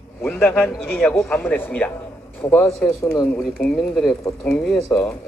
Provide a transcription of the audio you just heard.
온당한 일이냐고 반문했습니다. 초과 세수는 우리 국민들의 고통 위에서.